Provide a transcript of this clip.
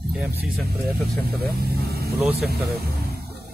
AMC centre है, FF centre है, Bloch centre है।